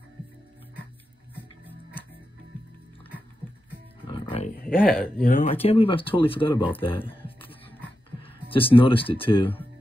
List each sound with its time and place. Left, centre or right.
4.1 s roaring cats: left
4.6 s a sound: left
5.1 s speech: left
5.4 s speech: left
8.2 s speech: left